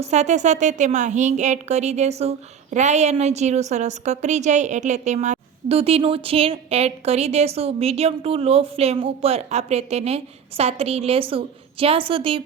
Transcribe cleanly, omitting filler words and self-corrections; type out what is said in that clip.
સાથે સાથે તેમાં હિંગ એડ કરી દેશું. રાઈ અને જીરું સરસ કકરી જાય એટલે તેમાં દૂધીનું છીણ એડ કરી દેશું. મીડિયમ ટુ લો ફ્લેમ ઉપર આપણે તેને સાતરી લેશું જ્યાં સુધી.